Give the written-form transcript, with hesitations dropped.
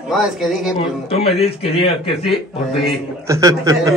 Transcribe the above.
No, es que dije, pues, Tú me dices que diga que sí, pues sí.